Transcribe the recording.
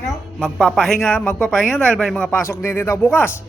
Magpapahinga, magpapahinga dahil may mga pasok din dito bukas.